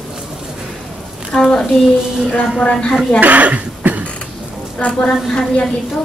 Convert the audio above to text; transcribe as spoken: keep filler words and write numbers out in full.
Kalau di laporan harian, laporan harian itu.